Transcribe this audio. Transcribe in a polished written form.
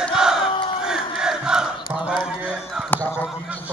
Panowie zawodnicy.